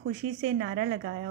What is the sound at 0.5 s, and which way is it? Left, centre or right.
Speech, right.